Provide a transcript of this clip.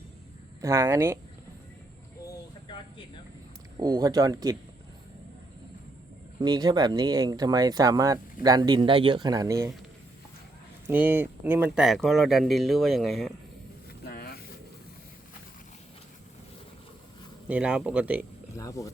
หางอันนี้ โอ้ขจรกิจนะ อู่ขจรกิจ มีแค่แบบนี้เองทำไมสามารถดันดินได้เยอะขนาดนี้ นี่มันแตกเพราะเราดันดินหรือว่ายังไงฮะ นะ นี่ล้าวปกติ ล้าวปก